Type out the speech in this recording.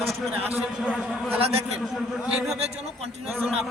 কষ্ট করে আসেন, খেলা দেখেন, এইভাবে যেন কন্টিনিউয়াস যেন।